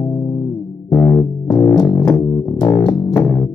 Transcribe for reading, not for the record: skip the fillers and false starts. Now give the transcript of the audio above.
(no speech)